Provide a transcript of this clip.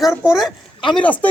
দেখার পরে আমি রাস্তায়।